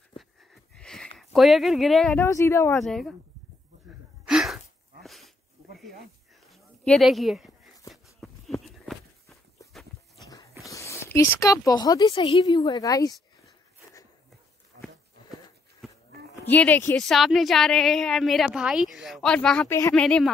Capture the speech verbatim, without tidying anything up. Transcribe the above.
कोई अगर गिरेगा ना वो सीधा वहां जाएगा। ये देखिए, इसका बहुत ही सही व्यू है गाइस। ये देखिए सामने जा रहे हैं मेरा भाई और वहां पे है मेरे माँ।